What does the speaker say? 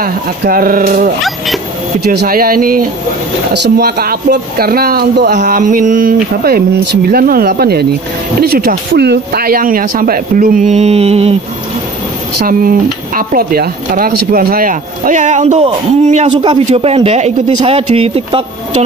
Agar video saya ini semua ke-upload, karena untuk Hamin berapa ya, Hamin 9 8 ya, ini sudah full tayangnya sampai belum upload ya, karena kesibukan saya. Oh ya, untuk yang suka video pendek ikuti saya di TikTok.